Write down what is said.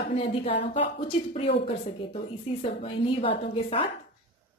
अपने अधिकारों का उचित प्रयोग कर सके। तो इन्हीं बातों के साथ।